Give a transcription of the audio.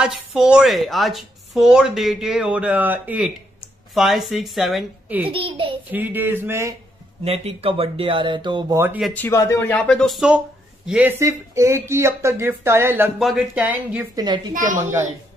आज 4 है, आज 4 डेट है और 8 5 6 7 8 3 डेज में नैतिक का बर्थडे आ रहा है, तो बहुत ही अच्छी बात है। और यहाँ पे दोस्तों ये सिर्फ एक ही अब तक गिफ्ट आया है, लगभग 10 गिफ्ट नैतिक के मंगाए।